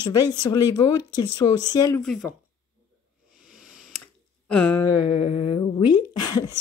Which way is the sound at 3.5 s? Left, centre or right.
Centre.